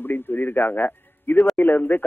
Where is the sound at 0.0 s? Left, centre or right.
Left.